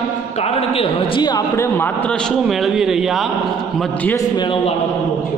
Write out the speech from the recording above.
કારણ કે હજી આપણે માત્ર શું મેળવી રહ્યા? મધ્યસ્થ મેળવવાનો પૂરો થયો.